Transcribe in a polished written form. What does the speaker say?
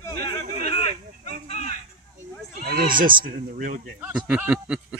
I resisted in the real games.